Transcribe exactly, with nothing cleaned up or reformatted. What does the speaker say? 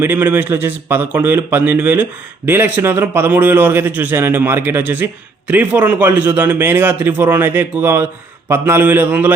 Medium medium బెస్ట్లో వచ్చేసి పదకొండు వేలు, పన్నెండు వేలు, డీలక్స్ మాత్రం పదమూడు వేలు వరకు అయితే చూశానండి. మార్కెట్ వచ్చేసి three four one quality చూద్దామండి. మెయిన్గా three four one అయితే ఎక్కువగా పద్నాలుగు వేల ఐదు వందలు.